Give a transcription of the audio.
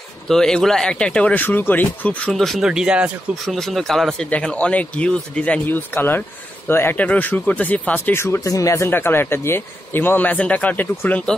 তো এগুলা একটা একটা করে শুরু করি। খুব সুন্দর সুন্দর ডিজাইন আছে, খুব সুন্দর সুন্দর কালার আছে। দেখেন অনেক huge design, huge colour. তো একটা একটা করে শুরু করতেছি। ফার্স্টেই শুরু করতেছি ম্যাজেন্টা কালার একটা দিয়ে। এই ম্যাজেন্টা কালারটা একটু খুলেন তো।